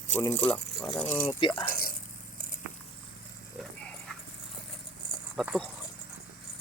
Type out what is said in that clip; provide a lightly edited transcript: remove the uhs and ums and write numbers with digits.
Kunin ko lang. Parang mutya. Ayan. Bato.